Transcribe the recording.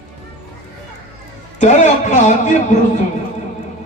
ત્યારે આપણા આદ્ય પુરુષો.